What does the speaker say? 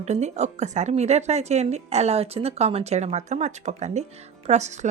ఉంటుంది. ఒక్కసారి మీరే ట్రై చేయండి. ఎలా వచ్చిందో కామెంట్ చేయడం మాత్రం మర్చిపోకండి. ప్రాసెస్లో.